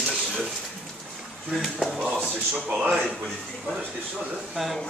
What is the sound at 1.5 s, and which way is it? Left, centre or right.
Speech, centre.